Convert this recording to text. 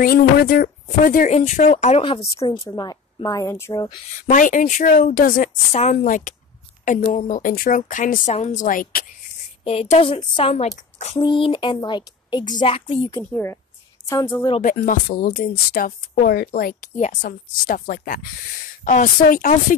Screen for their intro. I don't have a screen for my intro. My intro doesn't sound like a normal intro. Kind of sounds like, it doesn't sound like clean and like exactly you can hear it. Sounds a little bit muffled and stuff, or like, yeah, some stuff like that. So I'll figure.